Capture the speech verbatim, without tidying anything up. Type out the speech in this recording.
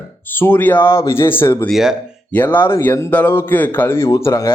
சூர்யா விஜய் சேதுபதியை எல்லாரும் எந்த அளவுக்கு கழுவி ஊற்றுறாங்க.